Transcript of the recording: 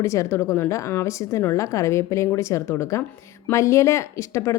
കൂടി ചേർത്ത് കൊടുക്കുന്നുണ്ട്. ആവശ്യത്തിനുള്ള കറിവേപ്പിലയും കൂടി ചേർത്ത് കൊടുക്കാം. മല്ലിയില ഇഷ്ടപ്പെടുന്ന.